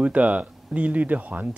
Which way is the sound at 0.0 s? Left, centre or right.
Right.